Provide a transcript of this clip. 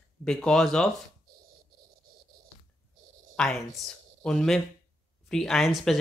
Because of ions, उनमें free ions present.